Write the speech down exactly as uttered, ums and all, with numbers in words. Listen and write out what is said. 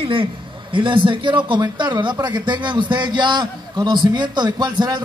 Y les quiero comentar, ¿verdad? Para que tengan ustedes ya conocimiento de cuál será el